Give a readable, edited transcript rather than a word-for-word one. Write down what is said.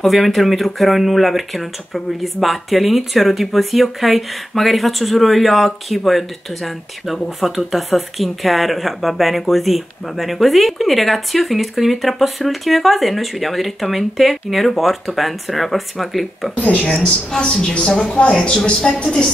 Ovviamente non mi truccherò in nulla perché non ho proprio gli sbatti. All'inizio ero tipo: sì, ok, magari faccio solo gli occhi, poi ho detto: senti, dopo che ho fatto tutta sta skincare, cioè, va bene così, va bene così. Quindi, ragazzi, io finisco di mettere a posto le ultime cose e noi ci vediamo direttamente in aeroporto, penso, nella prossima clip. Passengers are required to respect the